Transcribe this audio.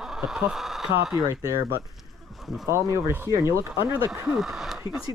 The puff copy right there, but follow me over here and you look under the coop, you can see